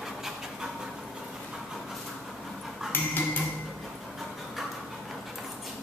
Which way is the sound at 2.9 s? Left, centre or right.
Left.